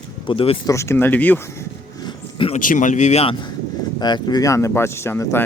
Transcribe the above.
Подивитися трошки на Львів очима львів'ян. Так як львів'яни бачать, а не так.